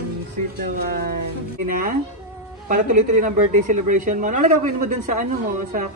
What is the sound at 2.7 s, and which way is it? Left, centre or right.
Speech, right.